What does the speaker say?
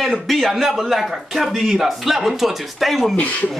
To be, I never lack, I kept the heat, I slept with torture, stay with me.